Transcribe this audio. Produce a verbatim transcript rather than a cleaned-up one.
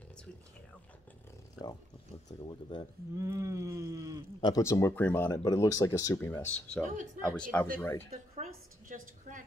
Sweet potato. So let's take a look at that. Mm. I put some whipped cream on it, but it looks like a soupy mess. So No, it's not. It's I was I was right. the, The crust just cracked.